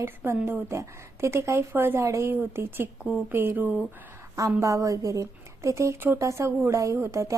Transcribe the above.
बंद होत्या. तेथे काही फळझाडेही होती, चिक्कू, पेरू, आंबा वगैरे. तेथे एक छोटासा घोडाही होता. त्या.